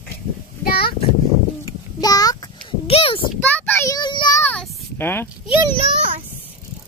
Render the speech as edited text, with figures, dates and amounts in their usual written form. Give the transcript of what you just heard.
Duck, duck, goose. Papa, you lost. Ha? You lost.